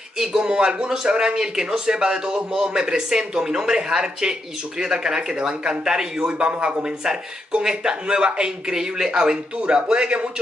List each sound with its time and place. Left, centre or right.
0.4 s a man's voice: right